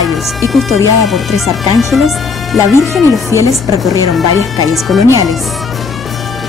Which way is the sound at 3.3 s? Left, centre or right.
Left.